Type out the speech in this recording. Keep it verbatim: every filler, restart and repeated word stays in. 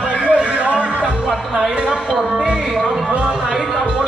ไปด้วยพี่น้องจังหวัดไหนนะครับปลดหนี้อำเภอไหนตำบล